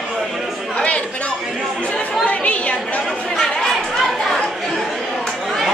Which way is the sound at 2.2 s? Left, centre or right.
Left.